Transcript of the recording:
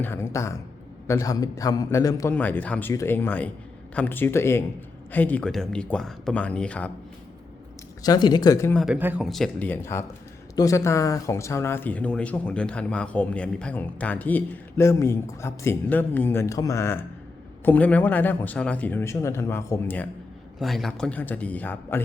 หาต่างๆ และทำและเริ่มต้นใหม่หรือทำชีวิตตัวเองใหม่ทำชีวิตตัวเองให้ดีกว่าเดิมดีกว่าประมาณนี้ครับ ฉะนั้นสิ่งที่เกิดขึ้นมาเป็นไพ่ของ7เหรียญครับดวงชะตาของชาวราศีธนูในช่วงของเดือนธันวาคมเนี่ยมีไพ่ของการที่เริ่มมีทรัพย์สินเริ่มมีเงินเข้ามา ผมเรียกว่ารายได้ของชาวราศีธนูในช่วงเดือนธันวาคมเนี่ย รายรับค่อนข้างจะดีครับอะไร